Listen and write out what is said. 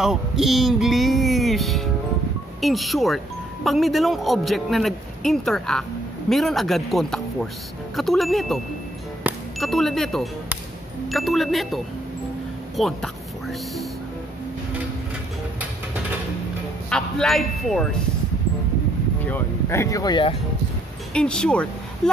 Oh, English! In short, pag may dalawang object na nag-interact, meron agad contact force. Katulad nito. Katulad nito. Katulad nito. Contact force. Applied force. Yun. Thank you, kuya. In short,